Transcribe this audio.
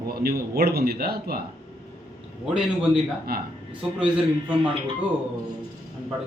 ನೀವು ಓಡ್ ಬಂದಿದ್ದಾ ಅಥವಾ? ಓಡೇನು ಬಂದಿಲ್ಲ. ಸೂಪರ್ವೈಸರ್ಗೆ ಇನ್ಫಾರ್ಮ್ ಮಾಡಿಬಿಟ್ಟು ನನ್ನ ಪಾಡಿಗೆ.